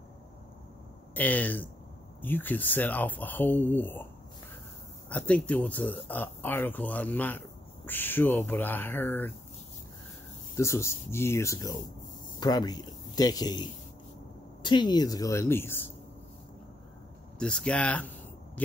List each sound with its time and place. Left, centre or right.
1.1 s speech: centre
5.1 s speech: centre
10.5 s speech: centre
17.4 s speech: centre